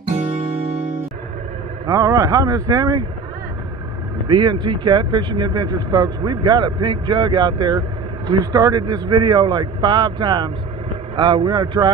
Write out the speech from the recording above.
All right, hi Miss Tammy. B&T Catfishing Adventures, folks. We've got a pink jug out there. We've started this video like 5 times. We're gonna try.